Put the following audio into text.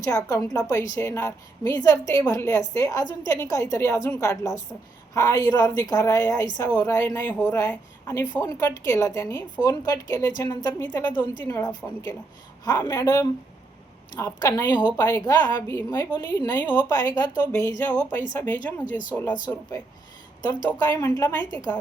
अकाउंटला पैसे येणार. मी जर ते भरले असते, अजून त्यांनी काहीतरी अजून काढलं असतं. हा एरर दिखा रहा है, ऐसा हो रहा है, नहीं हो रहा है. आणि फोन कट केला त्यांनी. फोन कट केल्याच्या नंतर मी त्याला दोन तीन वेळा फोन केला. "हाँ मैडम, आपका नहीं हो पाएगा अभी." मैं बोली, "नहीं हो पाएगा तो भेजा, वो पैसा भेजो मुझे 1600 रुपये." तर तो काय म्हटला माहिती आहे का?